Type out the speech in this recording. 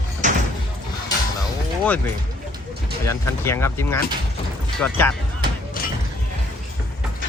โอ้ย นี่ขยันขันแข็งครับทีมงาน จวดจัด